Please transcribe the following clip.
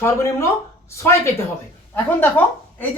সর্বনিম্ন 6 পেতে হবে। এখন দেখো, এই যে।